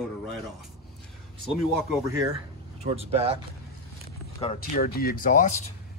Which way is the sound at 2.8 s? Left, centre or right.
Centre.